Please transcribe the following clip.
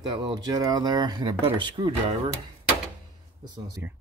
That little jet out of there and a better screwdriver. This one's here.